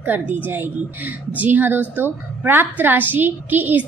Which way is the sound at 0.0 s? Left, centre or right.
Right.